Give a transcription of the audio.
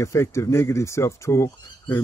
Effect of negative self-talk.